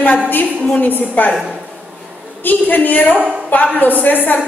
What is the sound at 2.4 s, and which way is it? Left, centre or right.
A woman's voice, left.